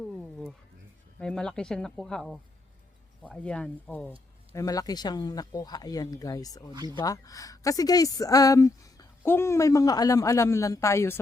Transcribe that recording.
May malaki siyang nakuha, oh. Oh, ayan, oh. May malaki siyang nakuha, ayan, guys. Oh, di ba? Kasi guys, kung may mga alam-alam lang tayo sa